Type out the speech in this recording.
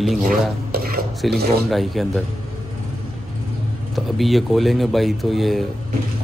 Ceiling हो रहा है सिलिकॉन डाई के अंदर। तो अभी ये खोलेंगे भाई तो ये।